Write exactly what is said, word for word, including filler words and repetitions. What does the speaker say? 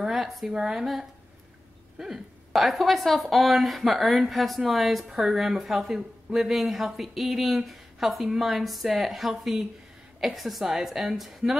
At, see where I'm at. Hmm. I put myself on my own personalized program of healthy living, healthy eating, healthy mindset, healthy exercise, and none